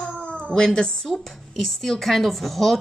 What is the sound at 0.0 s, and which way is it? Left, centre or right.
Cat, left.